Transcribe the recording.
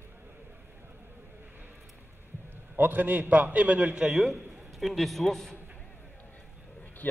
Entraîné par Emmanuel Clayeux, une des sources qui